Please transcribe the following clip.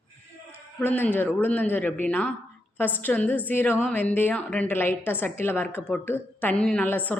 உளுந்தஞ்சோறு எப்படின்னா, ஃபஸ்ட்டு வந்து சீரகம் வெந்தயம் ரெண்டு லைட்டாக சட்டியில் வறுக்க போட்டு தண்ணி நல்லா.